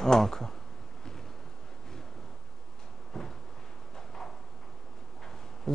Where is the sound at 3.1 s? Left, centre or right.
Centre.